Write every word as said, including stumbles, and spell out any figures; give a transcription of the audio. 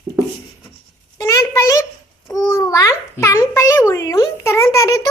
பிறர்பழி கூறுவான் தன் பழி உள்ளும் திறந்தறிந்து.